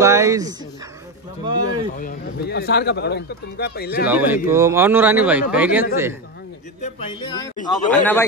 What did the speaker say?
Guys का पकड़ो। अस्सलाम वालेकुम। और नूरानी भाई खैरियत से? अन्ना भाई।